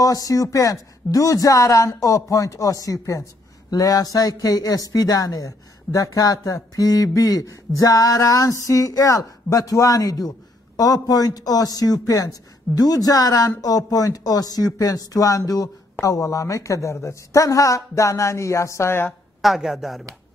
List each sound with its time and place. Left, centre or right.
0.0 s a man's voice: left
19.4 s speech: centre